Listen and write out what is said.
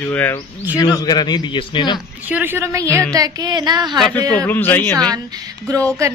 जो है व्यूज वगैरह नहीं दिए इसने ना। शुरू शुरू में ये होता है कि ना हर काफी प्रॉब्लम्स आई हमें। इंसान ग्रो।